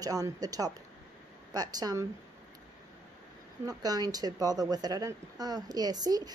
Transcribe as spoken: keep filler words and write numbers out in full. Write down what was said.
On the top, but um, I'm not going to bother with it. I don't, oh yeah, see,